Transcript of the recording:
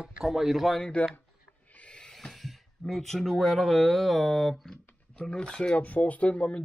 Kommer elregning der. Nødt til nu allerede, og så nødt til at forestille mig min.